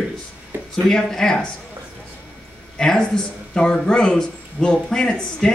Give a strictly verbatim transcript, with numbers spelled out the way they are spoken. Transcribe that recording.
So we have to ask, as the star grows, will a planet stay?